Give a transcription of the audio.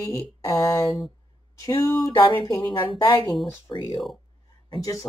And two diamond painting unbaggings for you. And just a